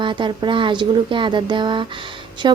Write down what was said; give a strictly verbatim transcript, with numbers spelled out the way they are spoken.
তারপরে হাঁসগুলোকে আদার দেওয়া সব।